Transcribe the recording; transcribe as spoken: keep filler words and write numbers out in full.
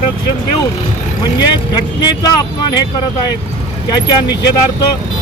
आरक्षण देऊन म्हणजे घटनेचा अपमान हे करत आहेत. त्याच्या निषेधार्थ.